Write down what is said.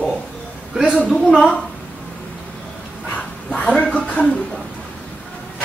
그래서 누구나 나를 극하는 거다.